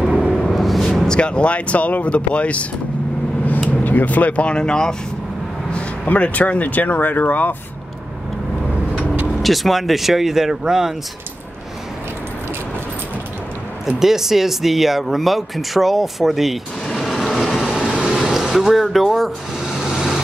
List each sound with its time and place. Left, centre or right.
0.2 s a sound: centre
0.8 s speech: centre
3.8 s speech: left; by 4.9 s centre
6.0 s speech: left
9.4 s speech: centre
13.8 s speech: centre
16.8 s vehicle: centre
17.2 s train: centre
18.0 s vehicle: centre